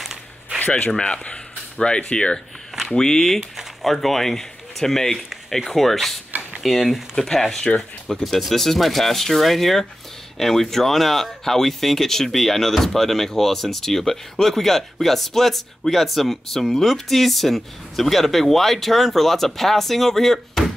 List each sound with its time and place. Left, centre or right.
0.0 s a sound: centre
0.9 s speech: left
3.3 s speech: centre